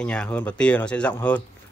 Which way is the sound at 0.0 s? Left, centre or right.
Centre.